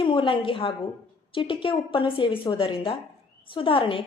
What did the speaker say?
ಮೂಲಂಗಿ ಹಾಗೂ ಚಿಟಿಕೆ ಉಪ್ಪನ್ನು ಸೇವಿಸುವುದರಿಂದ ಸುಧಾರಣೆ.